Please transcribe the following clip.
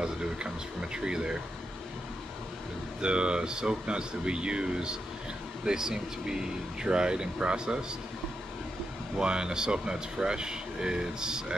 Positive it comes from a tree there. The soapnuts that we use, they seem to be dried and processed. When a soapnut's fresh, it's